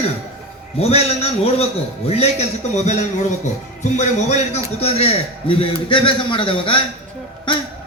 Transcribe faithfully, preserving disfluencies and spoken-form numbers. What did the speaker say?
ಮೊಬೈಲನ್ನು ನೋಡ್ಬೇಕು, ಒಳ್ಳೆ ಕೆಲಸಕ್ಕೆ ಮೊಬೈಲನ್ನು ನೋಡ್ಬೇಕು. ಸುಮ್ಮನೆ ಮೊಬೈಲ್ ಇಟ್ಕೊಂಡು ಕೂತ್ಕೊಂಡ್ರೆ ನೀವು ವಿದ್ಯಾಭ್ಯಾಸ ಮಾಡೋದು ಯಾವಾಗ? ಹಾಂ.